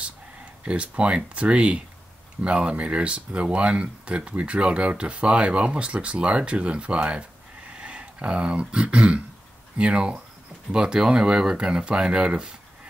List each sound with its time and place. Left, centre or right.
0.7 s speech: right